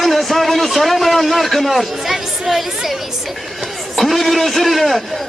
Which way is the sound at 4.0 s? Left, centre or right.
Centre.